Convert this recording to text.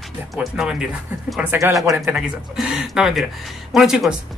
Después, no mentira. Cuando se acabe la cuarentena quizás. No mentira. Bueno, chicos.